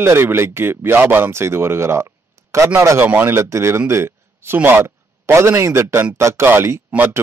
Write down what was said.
சில்லறை விலைக்கு வியாபாரம் செய்து வருகிறார். கர்நாடக மாநிலத்திலிருந்து சுமார் 15 டன் தக்காளி மற்றும்